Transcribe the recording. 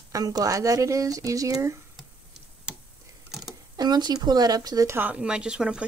I'm glad that it is easier. And once you pull that up to the top, you might just want to push